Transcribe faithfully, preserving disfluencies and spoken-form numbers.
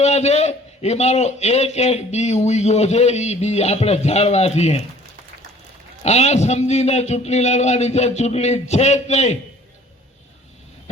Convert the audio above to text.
છે એ મારો એક એક બી ઉઈ ગયો છે, એ બી આપણે ઝાડવા છીએ. આ સમજીને ચૂંટણી લડવાની છે, ચૂંટણી છે જ નહીં.